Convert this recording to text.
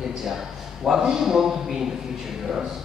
Good job. What do you want to be in the future, girls?